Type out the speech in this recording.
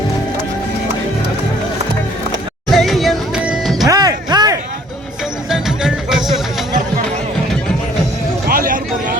Hey, hey!